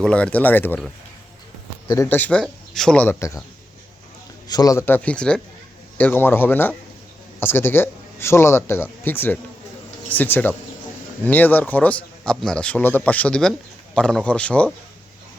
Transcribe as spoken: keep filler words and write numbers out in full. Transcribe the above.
এগুলো গাড়িতে লাগাইতে পারবেন। রেট আসবে ষোলো হাজার টাকা, ষোলো হাজার টাকা ফিক্স রেট, এরকম আর হবে না। আজকে থেকে ষোলো হাজার টাকা fix rate, seat set up, নিয়ে যাওয়ার খরচ আপনারা ষোলো হাজার পাঁচশো দিবেন, পাঠানো খরচ সহ।